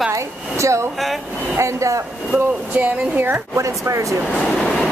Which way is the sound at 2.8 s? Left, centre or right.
Right.